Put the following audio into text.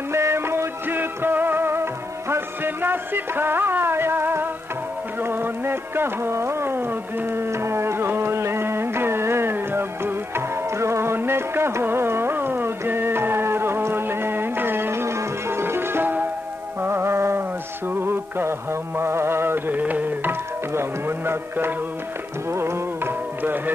ने मुझको हंसना सिखाया, रोने कहोगे रो लेंगे अब, रोने कहोगे रो लेंगे। आंसू का हमारे गम न करो वो बह।